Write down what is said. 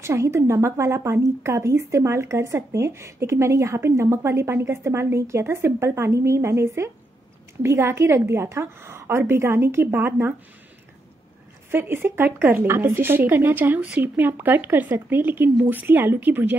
चाहें तो नमक वाला पानी का भी इस्तेमाल कर सकते हैं, लेकिन मैंने यहाँ पे नमक वाले पानी का इस्तेमाल नहीं किया था। सिंपल पानी में ही मैंने इसे भिगा के रख दिया था। और भिगाने के बाद ना फिर इसे कट कर लेना। आप इसे कट करना चाहें उस शेप में आप कट कर सकते हैं, लेकिन मोस्टली आलू की भुजिया।